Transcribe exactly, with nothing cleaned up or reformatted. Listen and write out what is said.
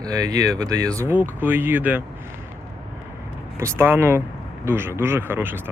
Є, видає звук, коли їде. По стану дуже, дуже хороший стан.